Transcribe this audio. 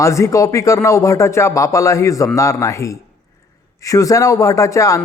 माझी कॉपी करणं उबाठाच्या बापालाही जमणार नाही. शिवसेना उबाठाच्या.